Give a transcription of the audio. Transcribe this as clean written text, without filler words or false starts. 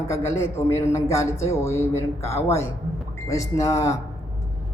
Kagalit o meron ng galit sa'yo o meron kaaway. Once na.